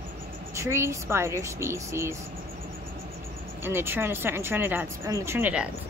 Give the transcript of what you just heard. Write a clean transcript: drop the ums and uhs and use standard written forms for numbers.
Tree spider species in the certain Trinidad.